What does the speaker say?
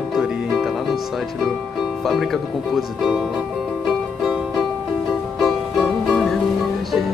Autoria, hein? Tá lá no site do Fábrica do Compositor. Olha, minha gente.